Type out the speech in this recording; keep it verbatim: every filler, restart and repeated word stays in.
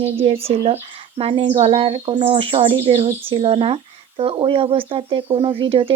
গিয়েছিল, মানে গলার কোনো স্বরই বের হচ্ছিল না। তো ওই অবস্থাতে কোনো ভিডিওতে।